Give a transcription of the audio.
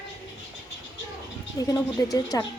এখানেও ফুটেছে।